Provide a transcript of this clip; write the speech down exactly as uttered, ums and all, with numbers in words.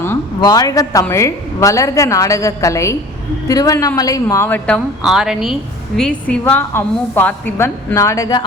வாழ்க தமிழ், வளர்க நாடகக்கலை. திருவண்ணாமலை மாவட்டம் Arani we. Siva Ammu Parthiban நாடக.